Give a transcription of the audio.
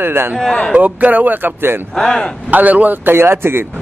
Oo gara way qabteen, adeer, way qayalaa tegeen.